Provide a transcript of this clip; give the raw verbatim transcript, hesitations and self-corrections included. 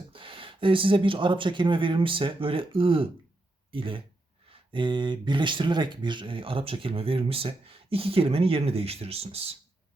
E, size bir Arapça kelime verilmişse böyle ı ile e, birleştirilerek bir e, Arapça kelime verilmişse iki kelimenin yerini değiştirirsiniz.